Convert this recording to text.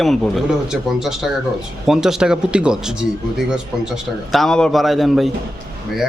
কেমন পড়বে? এগুলো হচ্ছে 50 টাকা গজ। 50 টাকা প্রতি গজ? জি, প্রতি গজ 50 টাকা। দাম আবার বাড়াইলেন ভাই। ভাই।